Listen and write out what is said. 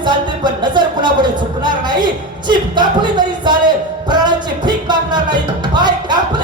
चालते, पण नजर कुणापुढे चुकणार नाही. जीभ कापली तरी चालेल, प्राणाची भीक मागणार नाही. पाय कापले.